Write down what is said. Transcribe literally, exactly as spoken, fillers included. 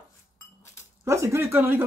Tu vois, c'est que les conneries comme